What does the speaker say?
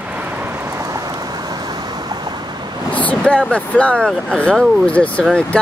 Superbe fleur rose sur un